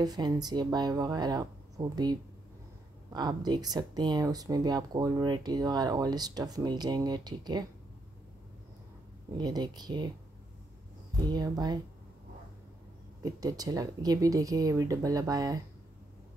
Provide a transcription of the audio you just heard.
Fancy अबाय वगैरह वो भी आप देख सकते हैं, उसमें भी आपको ऑल वैरायटीज़ वगैरह ऑल स्टफ़ मिल जाएंगे, ठीक है। ये देखिए ये अबाय कितने अच्छे लग, ये भी देखिए, ये भी डबल अबाया है।